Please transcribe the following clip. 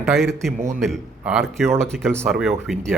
2003 archaeological survey of India.